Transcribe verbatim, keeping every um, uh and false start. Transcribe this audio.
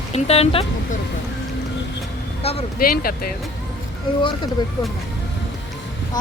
ఎంత అంట? ముప్పై రూపాయలు కవరు. దేనికి అత్తయ్య అది? ఊరకట్ట పెట్టుకోండి.